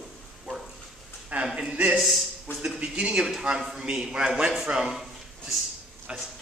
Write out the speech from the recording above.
work. And this was the beginning of a time for me when I went from just a